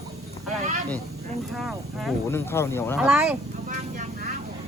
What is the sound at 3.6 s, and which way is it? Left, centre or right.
Vehicle, right.